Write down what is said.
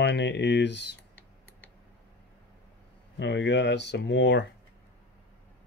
It is. There we go, that's some more.